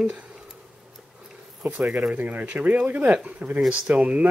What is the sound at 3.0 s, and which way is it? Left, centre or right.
Speech, right.